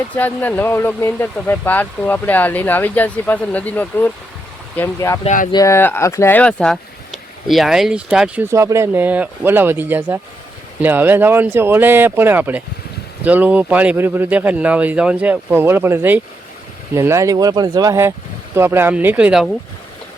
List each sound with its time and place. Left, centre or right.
0.2 s speech: centre
5.2 s speech: left
5.5 s speech: centre